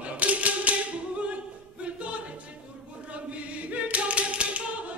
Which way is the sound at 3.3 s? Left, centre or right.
Right.